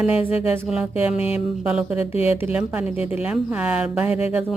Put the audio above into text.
এখানে যে গাছগুলোকে আমি ভালো করে ধুয়ে দিলাম, পানি দিয়ে দিলাম। আর বাইরের গাছগুলো।